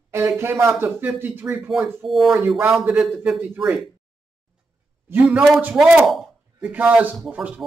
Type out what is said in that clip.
and it came out to 53.4 and you rounded it to 53. You know it's wrong because, well, first of all,